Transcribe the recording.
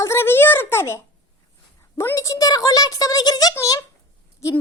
Kaldırabiliyorum tabi. Bunun için de rekorlar kitabına girecek miyim?